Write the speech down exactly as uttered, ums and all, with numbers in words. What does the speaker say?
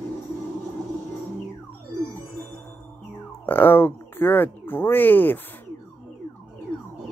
Oh, good grief.